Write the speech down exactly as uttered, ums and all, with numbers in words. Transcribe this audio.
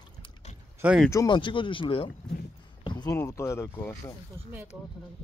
사장님 좀만 찍어주실래요? 두 손으로 떠야 될 것 같아요. 조심해 또.